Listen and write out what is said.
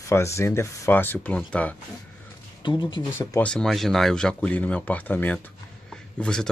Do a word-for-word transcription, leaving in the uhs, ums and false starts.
Fazendo é fácil plantar. Tudo que você possa imaginar eu já colhi no meu apartamento. E você